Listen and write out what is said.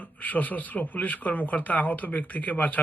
সশস্ত্র পুলিশ কর্মকর্তা আহত ব্যক্তিকে বাঁচান।